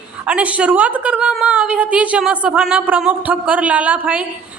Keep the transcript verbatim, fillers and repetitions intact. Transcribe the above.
અને શરૂઆત કરવામાં આવી હતી, જેમાં સભાના પ્રમુખ ઠક્કર લાલાભાઈ.